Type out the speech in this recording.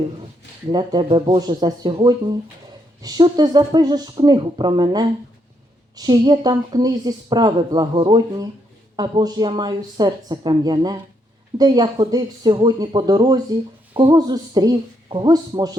Для тебе, Боже, за сьогодні, що ти запишеш в книгу про мене? Чи є там в книзі справи благородні, або ж я маю серце кам'яне, де я ходив сьогодні по дорозі, кого зустрів, когось, можливо.